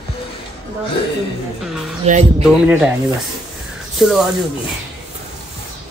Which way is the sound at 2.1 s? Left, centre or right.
Right.